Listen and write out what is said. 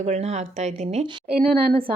ಹಾಕ್ತಾ ಇದ್ದೀನಿ. ಇನ್ನು ನಾನು.